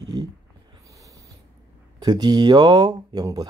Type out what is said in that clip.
드디어 0보다.